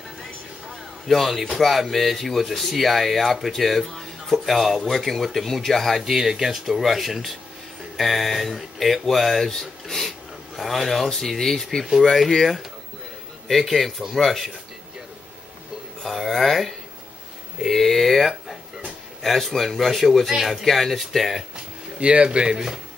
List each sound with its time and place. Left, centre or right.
0.7 s a sound: centre
1.6 s speech: centre
4.8 s speech: centre
6.0 s speech: centre
9.5 s a sound: centre
11.1 s speech: centre
16.0 s speech: centre
21.3 s speech: centre
22.0 s a man's voice: right